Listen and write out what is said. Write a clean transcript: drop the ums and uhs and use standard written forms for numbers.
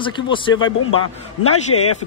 Que você vai bombar. Na GF.